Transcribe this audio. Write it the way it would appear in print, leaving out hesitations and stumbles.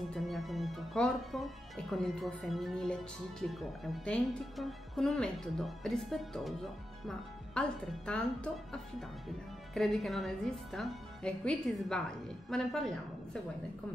Sintonia con il tuo corpo e con il tuo femminile ciclico e autentico, con un metodo rispettoso ma altrettanto affidabile. Credi che non esista? E qui ti sbagli, ma ne parliamo se vuoi nel commento.